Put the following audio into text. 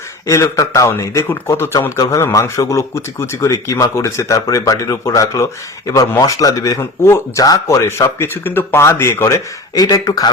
এই লোকটার তাও নেই। দেখুন কত চমৎকার ভাবে মাংসগুলো কুচি কুচি করে কিমা করেছে, তারপরে বাটির উপর রাখলো, এবার মশলা দিবে। দেখুন ও যা করে সবকিছু কিন্তু পা দিয়ে করে, এইটা একটু খারাপ।